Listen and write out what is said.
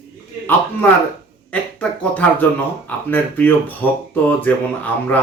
আপনার একটা কথার জন্য আপনার প্রিয় ভক্ত যেমন আমরা।